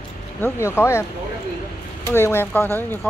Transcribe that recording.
Nước nhiêu khối em? Có ghi không em? Coi thử nhiêu khối.